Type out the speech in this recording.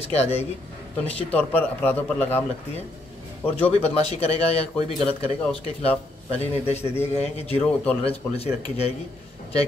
के आ जाएगी तो निश्चित तौर पर अपराधों पर लगाम लगती है और जो भी बदमाशी करेगा या कोई भी गलत करेगा उसके खिलाफ पहले ही निर्देश दे दिए गए हैं कि zero tolerance policy रखी जाएगी, चाहे।